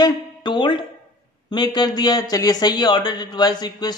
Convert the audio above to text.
Told में कर दिया, चलिए सही है। Order, advice, request.